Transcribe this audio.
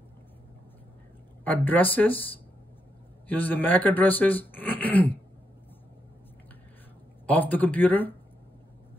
Addresses, use the MAC addresses of the computer.